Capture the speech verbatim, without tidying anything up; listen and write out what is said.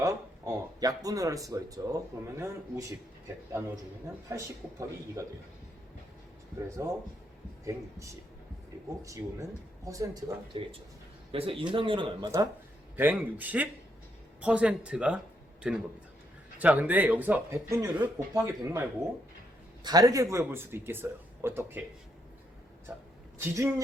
어, 약분을 할 수가 있죠. 그러면은 오십, 백 나눠주면은 팔십 곱하기 이가 돼요. 그래서 백육십. 그리고 기호는 퍼센트가 되겠죠. 그래서 인상률은 얼마다? 백육십 퍼센트가 되는 겁니다. 자, 근데 여기서 백분율을 곱하기 백 말고 다르게 구해볼 수도 있겠어요. 어떻게? 자, 기준.